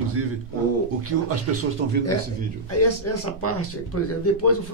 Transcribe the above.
Inclusive, o que as pessoas estão vendo nesse vídeo. Essa parte, por exemplo, depois eu fui.